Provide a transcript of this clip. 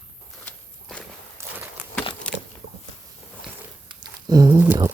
ดอก